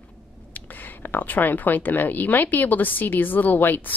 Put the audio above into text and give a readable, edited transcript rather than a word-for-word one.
I'll try and point them out. You might be able to see these little white